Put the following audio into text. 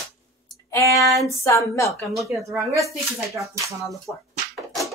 and some milk. I'm looking at the wrong recipe because I dropped this one on the floor.